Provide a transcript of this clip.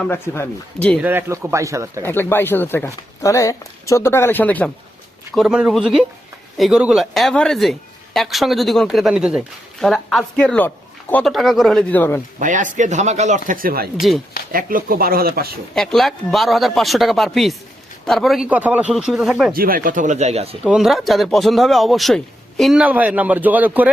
দাম রাখছি ভাই আমি। জি। এটার 1,22,000 টাকা। 1,22,000 টাকা। তাহলে 14টা কালেকশন দেখলাম কোরবানির উপযোগী এই গরুগুলো। এভারেজে একসঙ্গে যদি কোনো ক্রেতা নিতে চায়, তাহলে আজকের লট কত টাকা করে হলে দিতে পারবেন? ভাই, আজকে ধামাকা লট থাকছে ভাই। জি। 1,12,500। 1,12,500 টাকা পার পিস। তারপরে কি কথা বলার সুযোগ সুবিধা থাকবে? জি ভাই, কথা বলার জায়গা আছে। তো বন্ধুরা, যাদের পছন্দ হবে অবশ্যই ইন্নাল ভাইয়ের নাম্বার যোগাযোগ করে।